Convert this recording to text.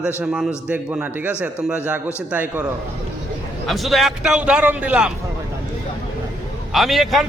বাংলাদেশের মানুষ দেখবো না, ঠিক আছে? তোমরা যা করছি তাই করো। আমি শুধু একটা উদাহরণ দিলাম। আমি এখান